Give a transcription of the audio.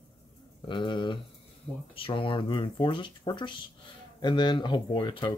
What? Strong Arm the Moving Fortress. And then, oh boy, a token.